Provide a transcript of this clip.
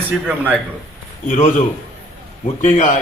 CPM నాయకులు. ఈరోజు ముఖ్యంగా.